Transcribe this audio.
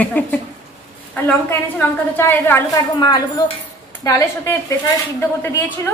আর লঙ্কা এনেছে, লঙ্কা তো চাই। এবার আলু কাটবো। মা আলুগুলো ডালের সাথে প্রেসারে সিদ্ধ করতে দিয়েছিল।